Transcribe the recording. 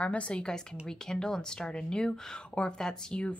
Karma, so you guys can rekindle and start anew, or if that's you.